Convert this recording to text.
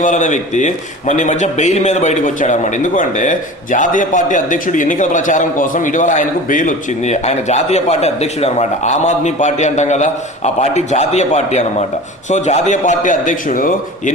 అనే వ్యక్తి మన ఈ మధ్య బెయిల్ మీద బయటకు వచ్చాడు అనమాట. ఎందుకంటే జాతీయ పార్టీ అధ్యక్షుడు ఎన్నికల ప్రచారం కోసం ఇటీవల ఆయనకు బెయిల్ వచ్చింది. ఆయన జాతీయ పార్టీ అధ్యక్షుడు అనమాట. ఆమ్ ఆద్మీ పార్టీ అంటాం కదా, ఆ పార్టీ జాతీయ పార్టీ అనమాట. సో జాతీయ పార్టీ అధ్యక్షుడు